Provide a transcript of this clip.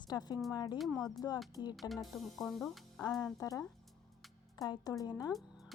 Stuffing ಮಾಡಿ ಮೊದಲು ಅಕ್ಕಿ ಹಿಟ್ಟನ್ನು ತುಂಬಿಕೊಂಡು ಆನಂತರ ಕಾಯಿ ತುಳಿಯನ್ನು.